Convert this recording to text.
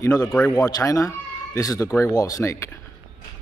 You know the Great Wall of China? This is the Great Wall of Snake.